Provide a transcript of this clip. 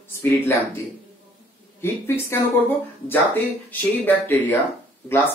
Spirit lamp দিয়ে। Hit fix কেন করব? যাতে সেই ব্যাকটেরিয়া গ্লাস